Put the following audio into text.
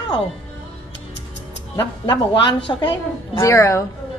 Wow. Number one, it's okay? Zero.